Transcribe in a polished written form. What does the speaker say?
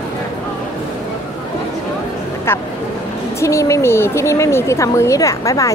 กับ ที่นี่ไม่มีที่นี่ไม่มีคือทำมืองี้ด้วย bye bye.